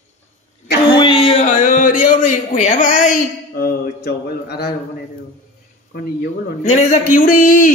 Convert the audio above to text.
Ui trời ơi, đéo này khỏe vậy. Ờ, trầu với luôn. À đây rồi, con này đây rồi. Con này yếu luôn. Nhanh lên ra cứu đi.